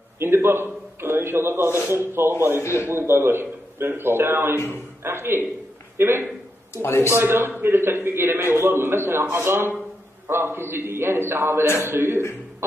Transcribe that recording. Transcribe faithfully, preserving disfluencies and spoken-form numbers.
İndi bax, inşallah qardaşın sualı var idi. Buyur qardaş. Ver sualı. Səlam aleyküm. Əxi, demək, bu, bu qaydanı belə tətbiq eləmək olarmı? Məsələn, adam rafizidir, yəni səhabələri söyür.